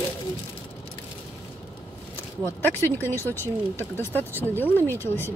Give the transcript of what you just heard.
Вот. Так сегодня, конечно, очень так достаточно дел наметила себе.